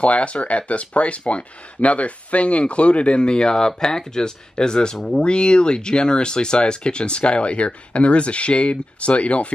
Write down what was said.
Klasser at this price point. Another thing included in the packages is this really generously sized kitchen skylight here, and there is a shade so that you don't feel